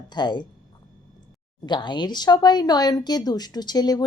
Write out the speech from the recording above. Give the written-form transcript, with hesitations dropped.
গাঁয়ের সবাই নয়নকে দুষ্টু ছেলে।